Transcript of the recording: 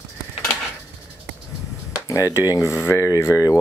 They're doing very, very well.